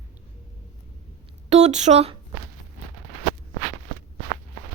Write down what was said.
Тут що?